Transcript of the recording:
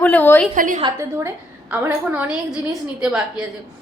বলে ওই খালি হাতে ধরে আমার এখন অনেক জিনিস নিতে বাকি আছে।